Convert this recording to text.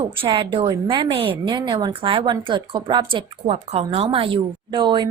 ถูกแชร์โดยแม่เมย์เนื่องในวันคล้ายวันเกิดครบรอบ 7 ขวบของน้องมายู โดย